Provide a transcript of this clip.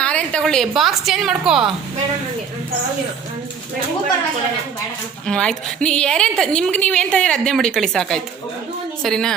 ಆರೇನು ತಗೊಳ್ಳಿ, box change ಮಾಡ್ಕೋ. ಬೇಡ ನನಗೆ, ನಾನು ಪರವಾಗಿಲ್ಲ. ನಂಗೂ ಪರವಾಗಿಲ್ಲ, ನಂಗೆ ಬೇಡ ಕಣಪ್ಪ. ಹ್ಞೂ, ಆಯ್ತು. ನೀ ಏನೇನು ನಿಮ್ಗೆ ನೀವೇನು ತಂದಿರ ಅದನ್ನೇ ಮಡಿಕೊಳ್ಳಿ, ಸಾಕಾಯ್ತು, ಸರಿನಾ?